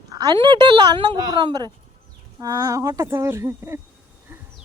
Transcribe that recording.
அண்ணிட்டு இல்லை, அண்ணன் கூப்பிட்றான் பாரு. ஆ, ஓட்டத்தை பாரு.